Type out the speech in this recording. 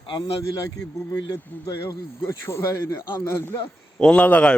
Anladılar ki bu millet burada yok, göç olayını anladılar. Onlar da kayboldu.